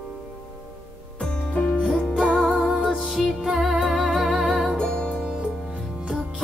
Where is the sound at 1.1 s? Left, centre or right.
Left.